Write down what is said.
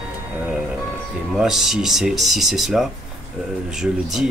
Et moi, si c'est cela, je le dis.